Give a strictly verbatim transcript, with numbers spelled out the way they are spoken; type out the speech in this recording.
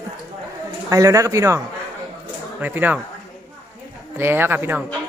ไปแล้วนะครับพี่น้อง ไปพี่น้อง แล้วค่ะพี่น้อง